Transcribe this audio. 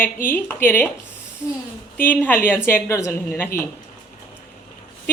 এক ই টেরে 3 হালি আনছি, এক ডজন হেনে নাকি?